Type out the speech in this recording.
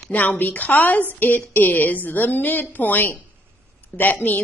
Now, because it is the midpoint, that means